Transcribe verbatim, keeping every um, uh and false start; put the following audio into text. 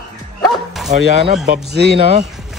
और यहाँ ना बब्जी ना।